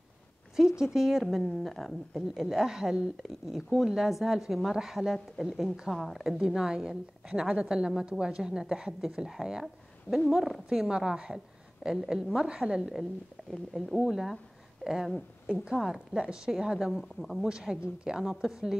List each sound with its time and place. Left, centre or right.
0.6 s a woman's voice: centre
2.1 s a woman's voice: centre
13.5 s a woman's voice: centre
14.8 s a sound: centre
15.4 s a woman's voice: centre